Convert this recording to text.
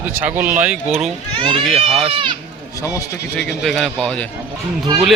ছাগল নয়, গরু, মুরগি, হাঁস সমস্ত কিছুই কিন্তু এখানে পাওয়া যায়। ধুবুলি।